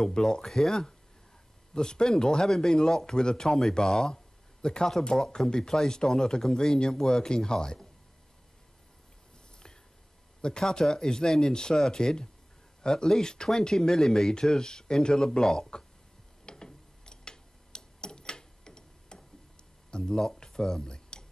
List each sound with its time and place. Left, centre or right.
0.0 s speech: centre
10.6 s speech: centre
16.4 s tick-tock: centre
19.9 s a sound: centre